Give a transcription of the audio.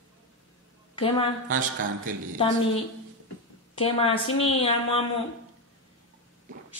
Kema. Axkan, Telis. Tami. Kema, simi amo, amo.